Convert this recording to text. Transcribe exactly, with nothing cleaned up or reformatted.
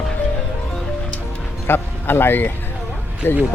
ครับอะไร จะอยู่